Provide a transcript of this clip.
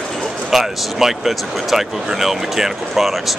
Hi, this is Mike Bedzyk with Tyco Grinnell Mechanical Products.